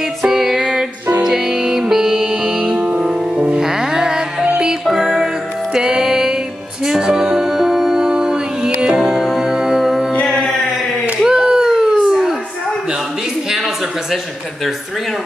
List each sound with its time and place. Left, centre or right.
0.2 s music: centre
2.7 s music: right
3.6 s music: centre
11.2 s a sound: centre